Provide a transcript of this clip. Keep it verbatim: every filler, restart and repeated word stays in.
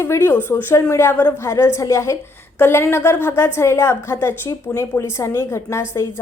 Video social मीडियावर viral झाले आहेत. कल्याणीनगर भागात झालेल्या अपघाताची पुणे पोलिसांनी घटनास्थळी.